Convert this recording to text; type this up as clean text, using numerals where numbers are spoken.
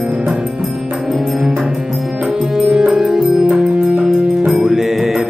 ফুলের।